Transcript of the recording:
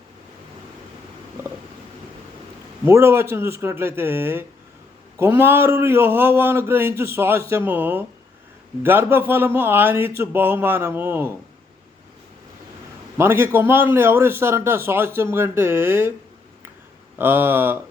మూడవ వచనం చూసుకున్నట్లయితే, కుమారులు యెహోవా అనుగ్రహించు స్వాస్థ్యము, గర్భఫలము ఆయన ఇచ్చు బహుమానము. మనకి కుమారులు ఎవరు ఇస్తారంటే స్వాస్థ్యం కంటే.